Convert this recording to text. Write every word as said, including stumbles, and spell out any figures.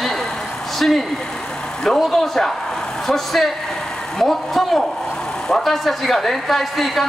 市民、労働者、そして最も私たちが連帯していか